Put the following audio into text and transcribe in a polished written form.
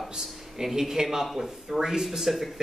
And he came up with three specific